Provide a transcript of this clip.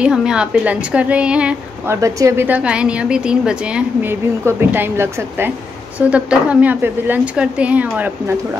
हम यहाँ पे लंच कर रहे हैं और बच्चे अभी तक आए नहीं, अभी 3 बजे हैं, मे बी उनको अभी टाइम लग सकता है। सो तब तक हम यहाँ पे अभी लंच करते हैं और अपना थोड़ा।